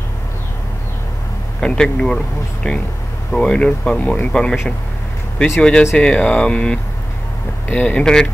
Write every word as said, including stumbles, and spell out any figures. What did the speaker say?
Contact your hosting provider for more information. तो इसी वजह से इंटरनेट।